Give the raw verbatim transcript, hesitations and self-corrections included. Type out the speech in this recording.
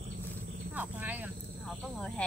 Ngọt ngay, họ có người.